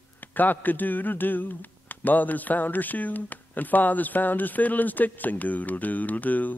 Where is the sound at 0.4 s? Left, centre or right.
Left.